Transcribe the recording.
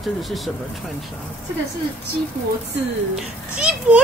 这个是什么串烧？这个是鸡脖子。鸡脖。